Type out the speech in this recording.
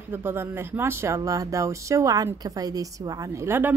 Badan leh, maasha Allah. Daawasho wacan, ka faa'iidaysi wacan ila.